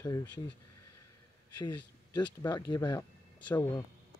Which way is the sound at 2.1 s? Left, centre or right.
Centre.